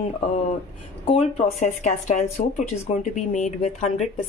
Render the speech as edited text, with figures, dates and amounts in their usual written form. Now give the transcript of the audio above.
A cold processed Castile soap, which is going to be made with 100%